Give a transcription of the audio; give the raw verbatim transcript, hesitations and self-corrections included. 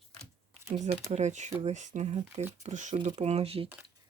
Заперечую весь негатив. Прошу, допоможіть.